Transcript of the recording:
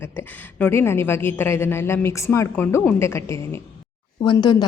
ನೋಡಿ, ನಾನಿವಾಗ ಈ ಥರ ಇದನ್ನೆಲ್ಲ ಮಿಕ್ಸ್ ಮಾಡಿಕೊಂಡು ಉಂಡೆ ಕಟ್ಟಿದ್ದೀನಿ. ಒಂದೊಂದು.